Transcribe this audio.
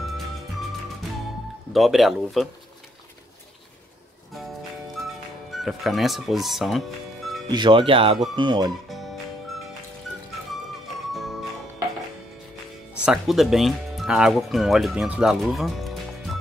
Dobre a luva para ficar nessa posição e jogue a água com óleo. Sacuda bem a água com óleo dentro da luva.